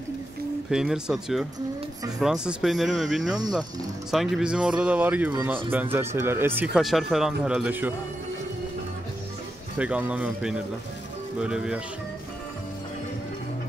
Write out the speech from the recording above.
Peynir satıyor. Fransız peyniri mi bilmiyorum da. Sanki bizim orada da var gibi buna benzer şeyler. Eski kaşar falan herhalde şu. Pek anlamıyorum peynirden. Böyle bir yer.